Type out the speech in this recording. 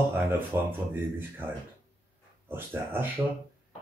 Noch eine Form von Ewigkeit. Aus der Asche.